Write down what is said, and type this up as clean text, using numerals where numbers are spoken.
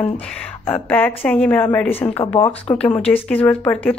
PACS हैं। ये मेरा मेडिसिन का बॉक्स, क्योंकि मुझे इसकी ज़रूरत पड़ती है।